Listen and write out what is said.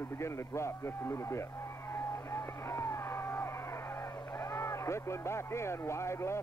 Beginning to drop just a little bit. Strickland back in, wide left.